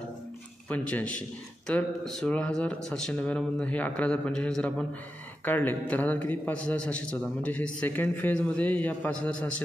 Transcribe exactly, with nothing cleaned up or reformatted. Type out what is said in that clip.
पंच्याऐंशी. तर सोळा हजार सातशे नव्याण्णवमधून हे अकरा हजार पंच्याऐंशी जर आपण काढले तर राहतात किती? पाच हजार सातशे चौदा. म्हणजे हे सेकंड फेजमध्ये या पाच हजार सातशे.